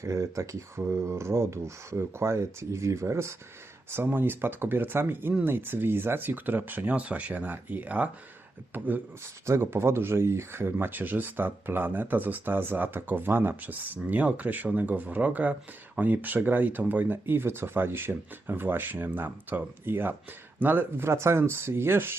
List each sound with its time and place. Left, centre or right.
0.0 s speech: right
3.9 s speech: right